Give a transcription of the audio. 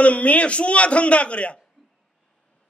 મેં શું આ ધંધા કર્યા?